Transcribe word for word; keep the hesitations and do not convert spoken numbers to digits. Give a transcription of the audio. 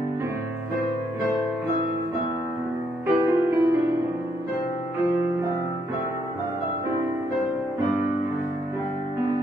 (no speech)